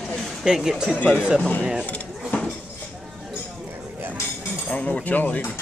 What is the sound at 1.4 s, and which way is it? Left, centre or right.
Speech, left.